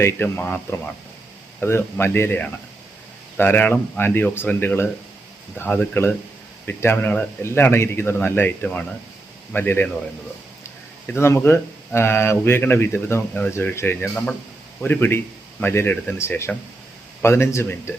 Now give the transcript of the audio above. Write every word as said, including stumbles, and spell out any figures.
Item മാത്രമാണ്. അത് മല്ലിയിലയാണ്. ധാരാളം ആൻറ്റി ഓക്സിഡൻറ്റുകൾ, ധാതുക്കൾ, വിറ്റാമിനുകൾ എല്ലാം അടങ്ങിയിരിക്കുന്ന ഒരു നല്ല ഐറ്റമാണ് മല്ലിയില എന്ന് പറയുന്നത്. ഇത് നമുക്ക് ഉപയോഗിക്കേണ്ട വിധ വിധം എന്ന് ചോദിച്ചു കഴിഞ്ഞാൽ, നമ്മൾ ഒരു പിടി മല്ലിയില എടുത്തതിന് ശേഷം പതിനഞ്ച് മിനിറ്റ്.